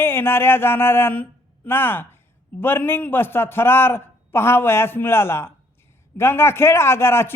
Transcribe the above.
येणाऱ्या जाणाऱ्यांना बर्निंग बसचा थरार पाहावयास मिळाला. गंगाखेड आगाराची.